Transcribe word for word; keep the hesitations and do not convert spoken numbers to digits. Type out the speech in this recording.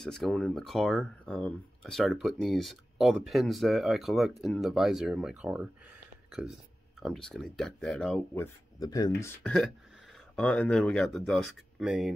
That's going in the car. Um, I started putting these, all the pins that I collect in the visor in my car, because I'm just gonna deck that out with the pins. uh, and then we got the Dusk Mane.